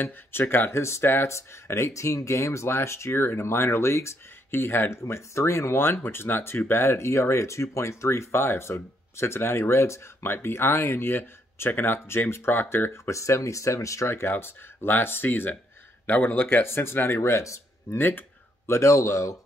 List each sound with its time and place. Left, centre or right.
0.0 s speech: left
14.3 s speech: left
17.9 s speech: left
18.7 s speech: left